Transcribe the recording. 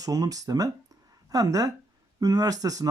Solunum sistemi hem de üniversite sınavı.